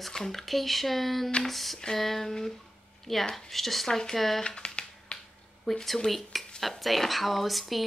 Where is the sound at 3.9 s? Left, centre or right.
Centre.